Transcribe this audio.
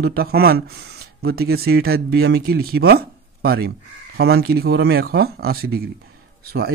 দুটা সমান, গতিকে চিৰ ঠাইত বি আমি কি লিখিব পাৰিম? সমান কি লিখিব পাৰোঁ আমি? 180 ডিগ্ৰী। চোৱা।